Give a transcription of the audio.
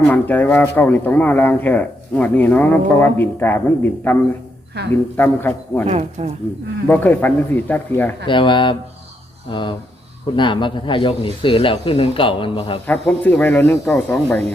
มั่นใจว่าเก้านี่ต้องมาลางแท้งวดนี้เนาะเพราะว่าบินกามันบินต่ำ ค่ะ บินต่ำครับงวดนี้ ค่ะค่ะ บ่เคยฝันจังซี่จักเทีย แต่ว่าคุณน้ามัคคทายกนี่ซื้อแล้วคือ19มันบ่ครับ ครับผมซื้อไว้แล้ว192ใบนี่